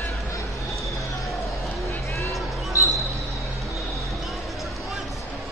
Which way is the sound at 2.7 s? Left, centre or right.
Left.